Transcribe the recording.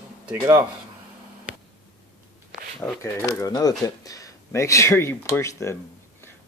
Take it off. Okay, here we go. Another tip. Make sure you push the